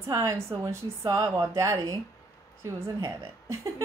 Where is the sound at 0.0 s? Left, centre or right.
Right.